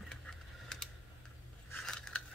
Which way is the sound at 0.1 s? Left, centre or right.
Centre.